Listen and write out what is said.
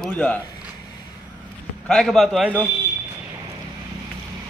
भूजा खाए के बात आई लो।